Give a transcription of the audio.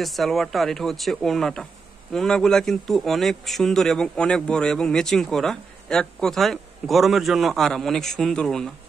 সালোয়ারটা, আর এটা হচ্ছে ওড়নাটা। ওড়নাগুলা কিন্তু অনেক সুন্দর এবং অনেক বড় এবং ম্যাচিং করা, এক কথায় গরমের জন্য আরাম, অনেক সুন্দর ওড়না।